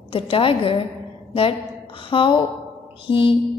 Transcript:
the tiger that how he